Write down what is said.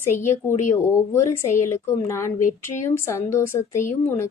செய்யக்கூடிய ஒவ்வொரு செயலுக்கும் நான் வெற்றியும் சந்தோஷத்தையும் உனக்கு.